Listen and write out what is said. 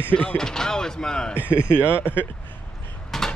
Now it's mine. Yeah.